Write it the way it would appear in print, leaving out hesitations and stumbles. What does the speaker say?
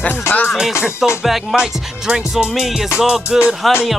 Jersey and some throwback mics. Drinks on me, it's all good, honey.